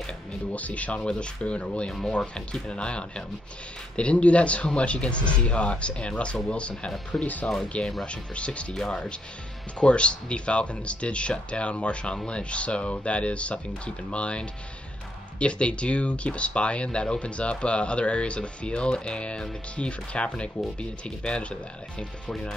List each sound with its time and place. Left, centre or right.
0.5 s speech: left
1.0 s speech: left
1.9 s speech: centre
2.1 s a man's voice: left
8.7 s a man's voice: centre